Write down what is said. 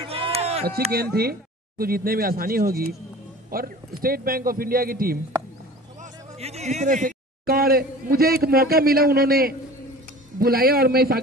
अच्छी गेंद थी, को जीतने में आसानी होगी। और state bank of India की टीम इस तरह से। और मुझे एक मौका मिला, उन्होंने बुलाया और मैं।